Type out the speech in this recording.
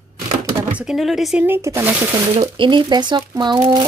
Kita masukin dulu di sini, kita masukin dulu. Ini besok mau